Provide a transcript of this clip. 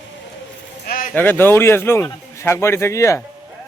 একে দৌড়ি আসলুম শাকবাড়ি থেকে।